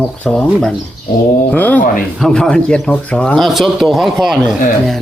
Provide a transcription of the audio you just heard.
62 บัดนี้ โอ้ พ่อนี่ ของพ่อ 762 ส่วนตัวของพ่อนี่ เออ แม่